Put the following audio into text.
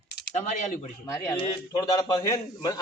તમારી આલવી પડશે. મારી હાલો. એ થોડો દાડા પર છે ને.